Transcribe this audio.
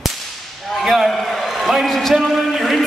There we go. Ladies and gentlemen, you're in.